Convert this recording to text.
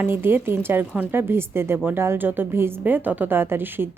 পানি দিয়ে 3-4 ঘন্টা ভিজতে দেব। ডাল যত ভিজবে তত তাড়াতাড়ি সিদ্ধ।